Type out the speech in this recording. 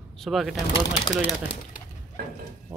सुबह के टाइम बहुत मुश्किल हो जाता है।